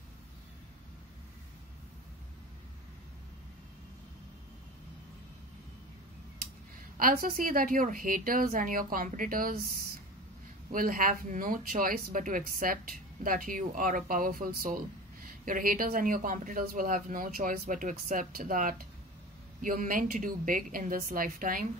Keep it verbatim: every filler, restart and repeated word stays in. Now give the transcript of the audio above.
I also see that your haters and your competitors will have no choice but to accept that you are a powerful soul. Your haters and your competitors will have no choice but to accept that you're meant to do big in this lifetime.